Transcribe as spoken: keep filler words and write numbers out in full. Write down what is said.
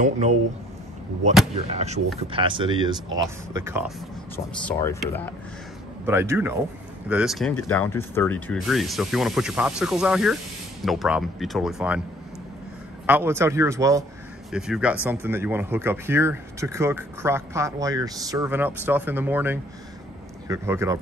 Don't know what your actual capacity is off the cuff, so I'm sorry for that. But I do know that this can get down to thirty-two degrees. So if you wanna put your popsicles out here, no problem, be totally fine. Outlets out here as well. If you've got something that you wanna hook up here to cook, crock pot while you're serving up stuff in the morning, hook it up.